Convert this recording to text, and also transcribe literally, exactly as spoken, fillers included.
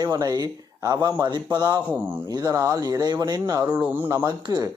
இறைவனை அவமதிப்பதாகும். இதனால் இறைவனின் அருளும் நமக்கு.